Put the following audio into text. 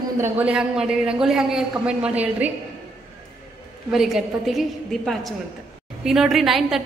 ಮುಂದೆ ರಂಗೋಲಿ ಹಂಗೆ ಮಾಡೀವಿ, ರಂಗೋಲಿ ಹಂಗೆ ಕಮೆಂಟ್ ಮಾಡಿ ಹೇಳ್ರಿ. ಬರೀ ಗಣಪತಿಗೆ ದೀಪ ಹಚ್ಚುವಂತ. ಈಗ ನೋಡ್ರಿ 9:30.